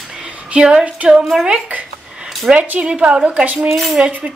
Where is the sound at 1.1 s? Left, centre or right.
Centre.